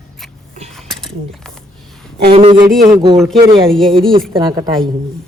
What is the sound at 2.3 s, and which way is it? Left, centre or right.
Speech, centre.